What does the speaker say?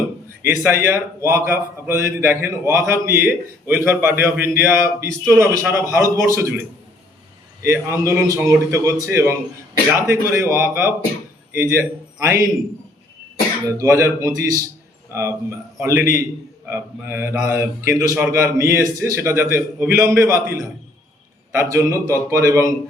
SIR, ওয়াকফ, আপনারা যদি দেখেন ওয়াকফ নিয়ে welfare party of India বিস্তরভাবে সারা ভারতবর্ষ জুড়ে এই আন্দোলন সংগঠিত করছে এবং যাতে করে ওয়াকফ এই যে আইন 2025 অলরেডি কেন্দ্র সরকার নিয়ে এসছে, সেটা যাতে অবিলম্বে বাতিল হয় তার জন্য তৎপর এবং।